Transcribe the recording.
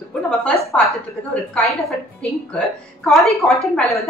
நம்ம ஃபர்ஸ்ட் பார்த்துட்டு இருக்கிறது ஒரு kind of pink khadi cotton மேல வந்து.